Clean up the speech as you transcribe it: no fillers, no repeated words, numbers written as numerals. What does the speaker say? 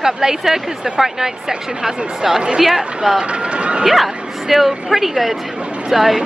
Up later because the Fright Night section hasn't started yet, but yeah, still pretty good. So.